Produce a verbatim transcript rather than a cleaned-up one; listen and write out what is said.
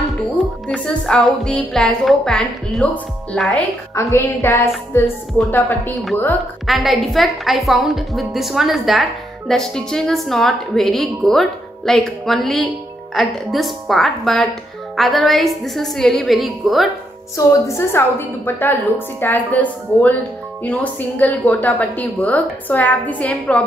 Two. This is how the palazzo pant looks like. Again, it has this gota patti work, and a defect I found with this one is that the stitching is not very good, like only at this part, but otherwise this is really very good. So this is how the dupatta looks. It has this gold, you know, single gota patti work. So I have the same problem.